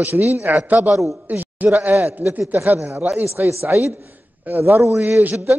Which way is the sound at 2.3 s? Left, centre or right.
Right.